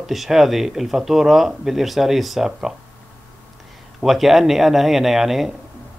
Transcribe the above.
هذه الفاتورة بالإرسالية السابقة، وكأني أنا هنا يعني.